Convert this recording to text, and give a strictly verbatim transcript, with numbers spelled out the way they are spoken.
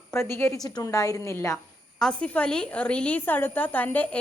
പ്രതികരിച്ചിട്ടുണ്ടായിരുന്നില്ല. Asif Ali release അടുത്ത തന്റെ.